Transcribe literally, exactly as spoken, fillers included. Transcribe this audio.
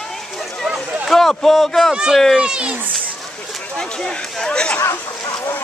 Go on, Paul, go on, Suze. Thank you.